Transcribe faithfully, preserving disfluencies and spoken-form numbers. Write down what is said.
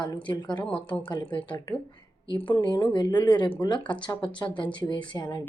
జీలకర్ర మొత్తం కలిపేటట్టు. ఇప్పుడు నేను వెల్లుల్లి రెబ్బుల కచ్చాపచ్చా దంచి వేసానండి.